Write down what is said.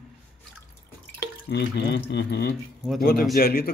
Вот и в диалитах.